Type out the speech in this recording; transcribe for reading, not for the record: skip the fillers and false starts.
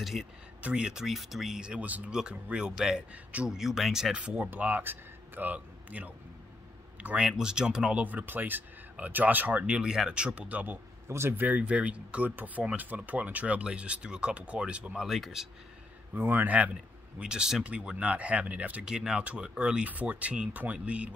Had hit 3 of 3 threes. It was looking real bad. Drew Eubanks had 4 blocks. Grant was jumping all over the place. Josh Hart nearly had a triple-double. It was a very, very good performance from the Portland Trailblazers through a couple quarters, but my Lakers, we weren't having it. We just simply were not having it. After getting out to an early 14-point lead